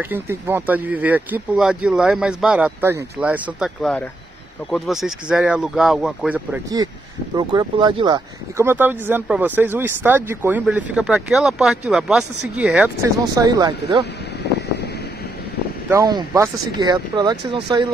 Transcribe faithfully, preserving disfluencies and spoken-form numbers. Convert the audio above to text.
Quem tem vontade de viver aqui, pro lado de lá é mais barato, tá, gente? Lá é Santa Clara. Então quando vocês quiserem alugar alguma coisa por aqui, procura pro lado de lá. E como eu tava dizendo pra vocês, o estádio de Coimbra, ele fica pra aquela parte de lá. Basta seguir reto que vocês vão sair lá, entendeu? Então basta seguir reto pra lá que vocês vão sair lá.